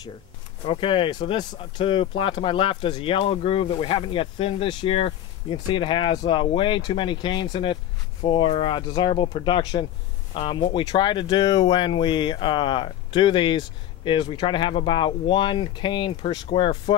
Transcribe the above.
Okay, so this plot to my left is a Yellowgroove that we haven't yet thinned this year. You can see it has way too many canes in it for desirable production. What we try to do when we do these is we try to have about one cane per square foot.